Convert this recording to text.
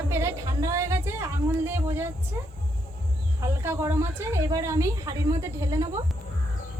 প্রায় ঠান্ডা হয়ে গেছে, আঙুল দিয়ে বোঝা যাচ্ছে হালকা গরম আছে। এবার আমি হাঁড়ির মধ্যে ঢেলে নেব।